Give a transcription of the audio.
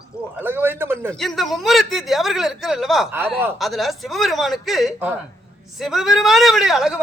ஓ, அழகு வாய்ந்த மன்னன். இந்த மும்முரத்தி தேவர்கள் இருக்கிற அல்லவா, அதுல சிவபெருமானுக்கு சிவபெருமானை விட அழகு.